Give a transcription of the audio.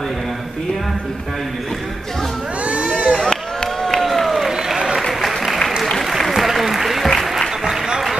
Vega García y Jaime Vega.